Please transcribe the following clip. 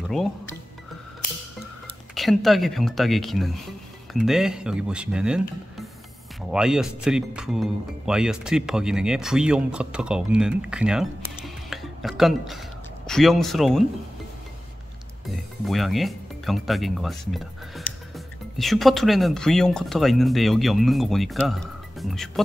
캔 따개, 병 따개 기능. 근데 여기 보시면은 wire stripper 기능에 V홈 커터가 없는 그냥 약간 구형스러운 모양의 병따개인 것 같습니다. 슈퍼툴에는 V홈 커터가 있는데 여기 없는 거 보니까 슈퍼